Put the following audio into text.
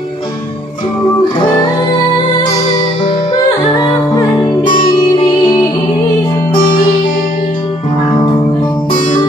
Tuhan, maafkan diri ini.